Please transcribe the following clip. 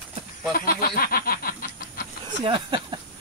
Pas Siap.